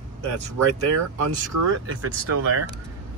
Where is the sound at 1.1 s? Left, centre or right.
Right.